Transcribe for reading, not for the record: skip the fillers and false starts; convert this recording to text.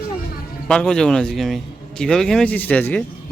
পার্কেও যাবো না আজকে আমি। কীভাবে ঘেমেছিস রে আজকে?